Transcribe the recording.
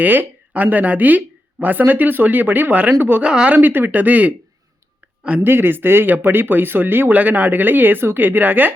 அந்த நதி வசனத்தில் சொல்லியபடி வறண்டு போக ஆரம்பித்து விட்டது. அந்திகிறிஸ்து எப்படி பொய் சொல்லி உலக நாடுகளை இயேசுவுக்கு எதிராக